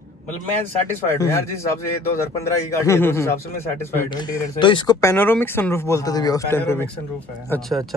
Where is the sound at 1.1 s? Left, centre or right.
Centre.